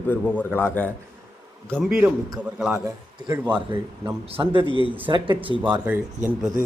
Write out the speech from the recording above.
பெறுபவர்களாக, கம்பீரம் மிக்கவர்களாக திகழ்வார்கள். நம் சந்ததியை சிறக்கச் செய்வார்கள் என்பது.